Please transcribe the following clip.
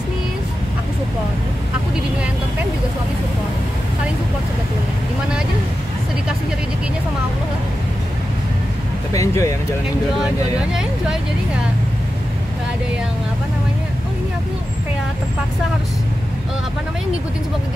Bisnis, aku support. Aku di dunia entertain juga suami support. Saling support sebetulnya. Dimana aja sedikasih rezekinya sama Allah lah. Tapi enjoy yang jalanin enjoy, dua-duanya ya. Dua-duanya enjoy. Jadi nggak ada yang apa namanya, oh ini aku kayak terpaksa harus apa namanya ngikutin semua kegiatan.